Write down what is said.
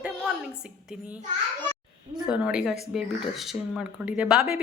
ಮತ್ತೆ ಮಾರ್ನಿಂಗ್ ಸಿಗ್ತೀನಿ. ಸೊ ನೋಡಿ guys, baby dress change ಮಾಡ್ಕೊಂಡಿದೆ. ಬಾ ಬೇಬಿ.